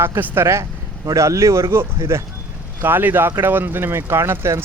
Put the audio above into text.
ಹಾಕಿಸ್ತಾರೆ ನೋಡಿ, ಅಲ್ಲಿವರೆಗೂ ಇದೆ. ಕಾಲಿದು ಆ ಕಡೆ ಒಂದು ನಿಮಗೆ ಕಾಣುತ್ತೆ.